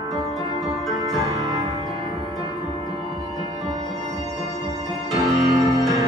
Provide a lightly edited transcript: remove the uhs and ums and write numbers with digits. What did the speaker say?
(no speech)